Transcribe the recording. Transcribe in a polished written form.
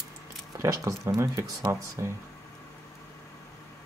Пряжка с двойной фиксацией.